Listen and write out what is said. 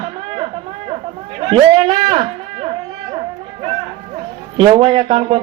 ಏ ಅಣ್ಣ, ಯವ್ವ ಯಾಕೆ ಅನ್ಕೋ.